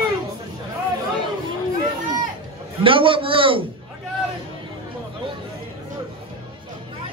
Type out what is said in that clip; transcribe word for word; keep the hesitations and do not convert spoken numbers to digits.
Noah Brew.